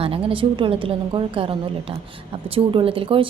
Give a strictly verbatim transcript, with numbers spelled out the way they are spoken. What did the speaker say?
ഞാനങ്ങനെ ചൂടുവെള്ളത്തിലൊന്നും കുഴക്കാറൊന്നുമില്ല കേട്ടോ. അപ്പോൾ ചൂടുവെള്ളത്തിൽ കുഴച്ച്.